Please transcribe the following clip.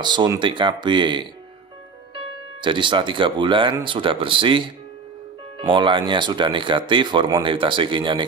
Suntik KB. Jadi setelah 3 bulan sudah bersih, molanya sudah negatif, hormon HCG-nya.